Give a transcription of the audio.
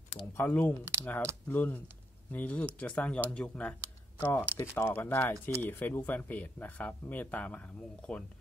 หลวงพ่อลุ่งนะครับ รุ่นนี้รู้สึกจะสร้างย้อนยุคนะ ก็ติดต่อกันได้ที่ Facebook Fanpage นะครับ เมตตามหามงคล